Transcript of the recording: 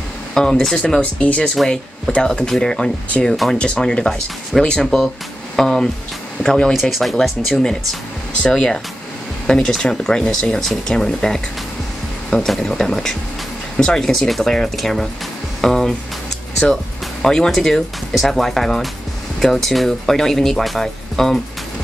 This is the most easiest way without a computer on your device. Really simple. It probably only takes like less than 2 minutes. So yeah, let me just turn up the brightness so you don't see the camera in the back. Oh, it's not gonna help that much. I'm sorry if you can see the glare of the camera. So all you want to do is have Wi-Fi on. Go to, or you don't even need Wi-Fi.